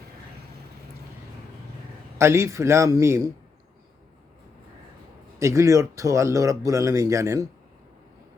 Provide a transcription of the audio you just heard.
আলিফ লাম মিম, এগুলি অর্থ আল্লাহ রাব্বুল আলামিন জানেন।